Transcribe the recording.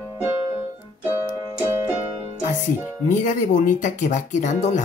Así, mira de bonita que va quedando la